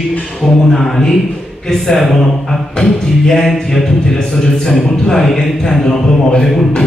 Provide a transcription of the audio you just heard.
Comunali che servono a tutti gli enti e a tutte le associazioni culturali che intendono promuovere cultura.